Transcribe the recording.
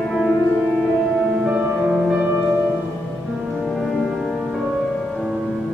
(no speech)